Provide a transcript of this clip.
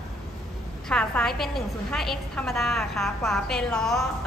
ขาซ้ายเป็น 105X ธรรมดา ขาขวาเป็นล้อ